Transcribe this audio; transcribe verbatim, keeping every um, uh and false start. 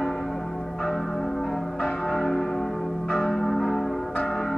(no speech)